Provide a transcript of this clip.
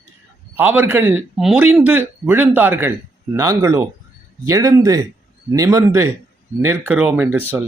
அவர்கள் முறிந்து விழுந்தார்கள், நாங்களோ எழுந்து நிமிர்ந்து நிற்கிறோம் என்று சொல்லி.